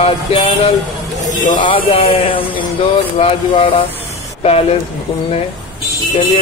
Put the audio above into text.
Channel. तो आज आए हैं हम इंदौर राजवाड़ा पैलेस घूमने। चलिए।